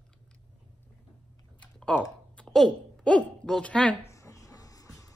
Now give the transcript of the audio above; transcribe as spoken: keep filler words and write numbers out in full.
Oh, oh, oh, little tang.